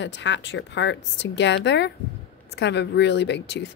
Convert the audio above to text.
Attach your parts together. It's kind of a really big tooth.